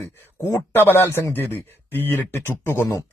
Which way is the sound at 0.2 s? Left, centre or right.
Left.